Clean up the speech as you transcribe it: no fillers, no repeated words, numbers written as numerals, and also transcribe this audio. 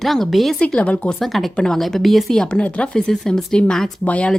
அங்கே basic level course தான் conduct பண்ணுவாங்க. இப்போ பிஎஸ்சி அப்படின்னு எடுத்தா physics, chemistry, maths, biology.